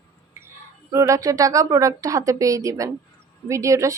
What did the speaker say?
প্রোডাক্টের টাকা প্রোডাক্টটা হাতে পেয়ে দিবেন। ভিডিওটা।